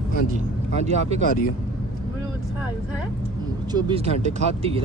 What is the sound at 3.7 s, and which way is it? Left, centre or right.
Speech, centre.